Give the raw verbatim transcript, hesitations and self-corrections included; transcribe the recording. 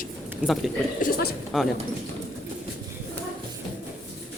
Не знаю, такий. А, ні.